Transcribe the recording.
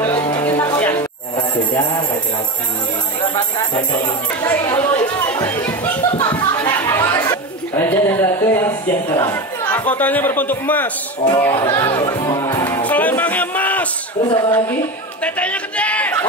Yang ratunya laki-laki. Raja dan ratu yang sejahtera. Mahkotanya berbentuk emas. Oh, emas. Selempangnya emas. Terus apa lagi? Tetenya gede.